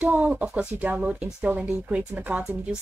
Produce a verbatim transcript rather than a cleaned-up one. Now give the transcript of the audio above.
Of course, you download, install, and then you create an account and use.